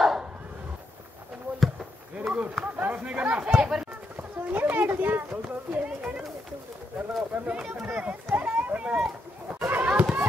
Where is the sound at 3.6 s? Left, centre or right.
Centre.